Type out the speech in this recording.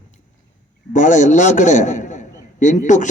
ಬಹಳ ಎಲ್ಲ ಕಡೆ 8.